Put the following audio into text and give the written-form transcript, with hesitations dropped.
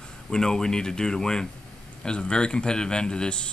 We know what we need to do to win. It was a very competitive end to this.